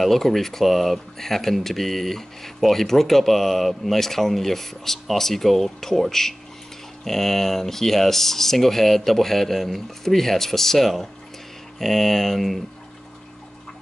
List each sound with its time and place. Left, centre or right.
0.0 s speech: centre